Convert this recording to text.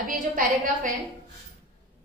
अभी ये जो पैराग्राफ है।